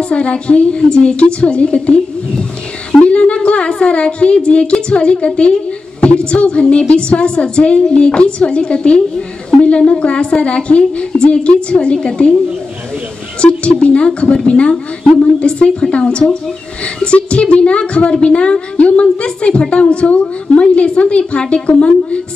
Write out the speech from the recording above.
आशा राखी जिएकी छु अलिकति, मिलनको आशा राखी जिएकी छु अलिकति, फिर्छौ भन्ने विश्वास अझै लिएकी छु अलिकति, मिलनको आशा राखी जिएकी छु अलिकति। चिठी बिना खबर बिना यो मन त्यसै फटाउँछौ, चिठी बिना खबर बिना यो मन त्यसै फटाउँछौ, मैले सधैँ फाटेको मन।